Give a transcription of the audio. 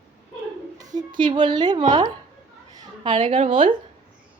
কি কি বললি মা? আরেকবার বল।